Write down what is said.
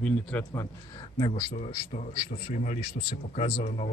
Ozbiljni tretman nego što su imali, što se pokazalo na